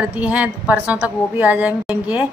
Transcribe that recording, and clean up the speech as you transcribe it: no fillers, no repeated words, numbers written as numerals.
दी हैं, परसों तक वो भी आ जाएंगे।